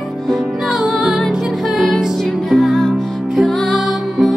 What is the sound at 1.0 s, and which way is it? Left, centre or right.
Music, centre.